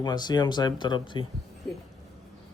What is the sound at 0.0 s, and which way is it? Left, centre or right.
Speech, centre.